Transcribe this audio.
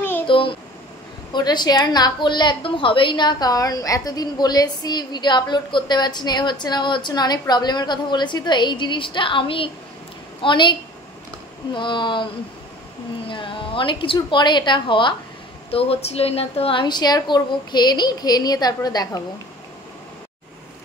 তো ওটা শেয়ার না করলে একদম হবেই না, কারণ এতদিন বলেছি ভিডিও আপলোড করতে পারছি না, এ হচ্ছে না ও হচ্ছে না, অনেক প্রবলেমের কথা বলেছি। তো এই জিনিসটা আমি অনেক অনেক কিছুর পরে এটা হওয়া তো হচ্ছিলই না, তো আমি শেয়ার করব, খেয়ে নিই, খেয়ে নিয়ে তারপরে দেখাবো।